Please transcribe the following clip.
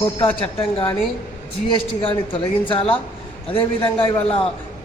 కోప్టా చట్టం కానీ GST కానీ తొలగించాలా. అదేవిధంగా ఇవాళ